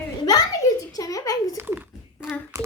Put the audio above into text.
Ben de gözükeceğim ya, ben gözükmüyorum. Ha.